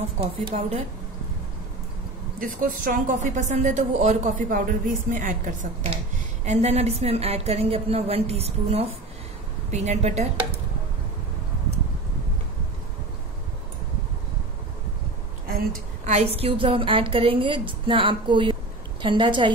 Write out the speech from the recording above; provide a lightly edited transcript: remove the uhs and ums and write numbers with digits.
Of coffee powder. जिसको strong coffee पसंद है तो वो और कॉफ़ी पाउडर भी इसमें ऐड कर सकता है। एंड then अब इसमें हम ऐड करेंगे अपना 1 teaspoon of peanut butter and ice cubes अब हम ऐड करेंगे जितना आपको ठंडा चाहिए।